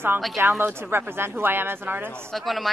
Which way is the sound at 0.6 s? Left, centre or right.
Right.